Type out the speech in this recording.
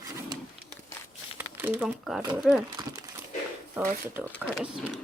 물건가루를 넣어주도록 하겠습니다.